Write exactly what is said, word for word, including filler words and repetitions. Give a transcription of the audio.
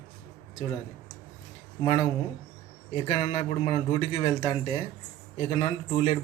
చూడండి, మనము ఎక్కడన్నా ఇప్పుడు మనం డ్యూటీకి వెళ్తా అంటే ఎక్కడన్నా టూలెట్.